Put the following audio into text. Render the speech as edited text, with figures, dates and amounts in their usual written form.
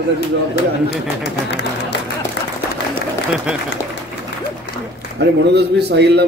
करण्याची जबाबदारी आम्ही. आणि म्हणूनच मी साहिलला.